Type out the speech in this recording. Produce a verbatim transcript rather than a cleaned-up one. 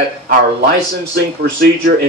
Our licensing procedure.